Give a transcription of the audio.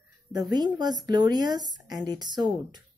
The wind was glorious and it soared.